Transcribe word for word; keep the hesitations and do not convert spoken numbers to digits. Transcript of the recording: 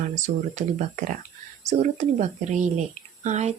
സൂറത്തുൽ ബഖറ. സൂറത്തുൽ ബഖറയിലെ ആയത്ത്.